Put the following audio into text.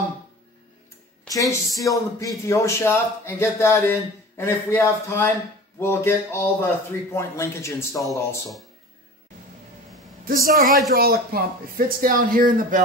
Change the seal in the PTO shaft and get that in. And if we have time, we'll get all the 3-point linkage installed also. This is our hydraulic pump. It fits down here in the belt.